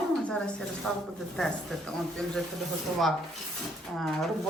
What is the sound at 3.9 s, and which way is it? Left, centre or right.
Speech, centre.